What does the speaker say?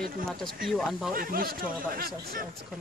Hat, dass Bioanbau eben nicht teurer ist als